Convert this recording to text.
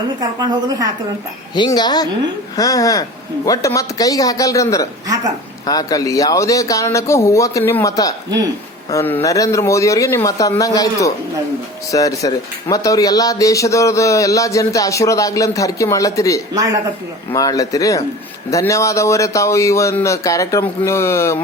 ಕರ್ಕೊಂಡು ಹೋಗ್ರಿ, ಹಾಕ್ರಂತ. ಹಿಂಗ? ಹಾ ಹಾ ಒಟ್ಟ ಮತ್ ಕೈಗೆ ಹಾಕಲ್ರಿ ಅಂದ್ರ? ಹಾಕಲ್ಲ. ಹಾಕಲ್. ಯಾವುದೇ ಕಾರಣಕ್ಕೂ ಹೂವಕ್ಕೆ ನಿಮ್ ಮತ. ನರೇಂದ್ರ ಮೋದಿ ಅವ್ರಿಗೆ ನಿಮ್ ಮತ ಅಂದಂಗ ಆಯ್ತು. ಸರಿ ಸರಿ. ಮತ್ತ ಅವ್ರ ಎಲ್ಲಾ ದೇಶದವ್ರದ್ದು ಎಲ್ಲಾ ಜನತೆ ಆಶೀರ್ವಾದ ಆಗ್ಲಿ ಅಂತ ಹರಕೆ ಮಾಡ್ಲತ್ತೀರಿ? ಮಾಡ್ಲಕತ್ತೀವಿ. ಮಾಡ್ಲತ್ತೀರಿ. ಧನ್ಯವಾದ ಅವರೇ, ತಾವು ಈ ಒಂದು ಕಾರ್ಯಕ್ರಮಕ್ಕೆ ನೀವು.